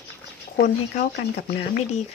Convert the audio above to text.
คนให้เข้ากันกับน้ำดีๆ